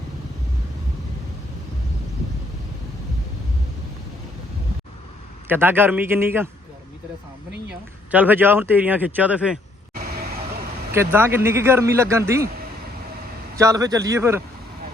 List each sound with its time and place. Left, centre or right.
5.5 s speech: centre
8.1 s a man's voice: centre
9.9 s vehicle: right
10.9 s speech: centre
13.6 s speech: centre